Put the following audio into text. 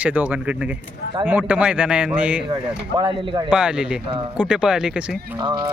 दोघांकडनं काय मोठं मैदान आहे आणि पळालेली गाडी. पळालेली आहे. कुठे पळाली, कसे?